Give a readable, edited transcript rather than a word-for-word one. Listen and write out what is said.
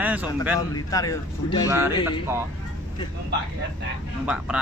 Somben Blitar ya. 2 hari teko. Numpak.